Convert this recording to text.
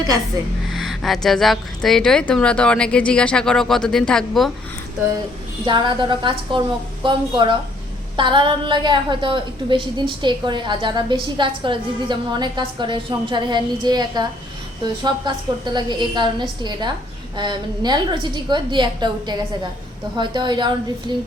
কাছে। আচ্ছা যাক, তো এটাই তোমরা তো অনেকে জিজ্ঞাসা করো কতদিন থাকবো। তো যারা ধরো কাজকর্ম কম করো তারা লাগে হয়তো একটু বেশি দিন স্টে করে, আর যারা বেশি কাজ করে, দিদি যেমন অনেক কাজ করে সংসারে, হ্যাঁ নিজেই একা, তো সব কাজ করতে লাগে, এই কারণে স্টেটা নেল রয়েছে ঠিক, দুই একটা উঠে গেছে গা। তো হয়তো এটা রিফিলিং।